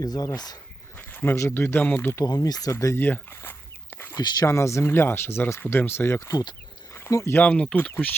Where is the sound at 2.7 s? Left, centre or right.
Left.